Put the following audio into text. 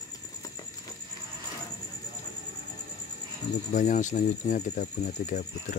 Untuk bayang selanjutnya kita punya 3 putra.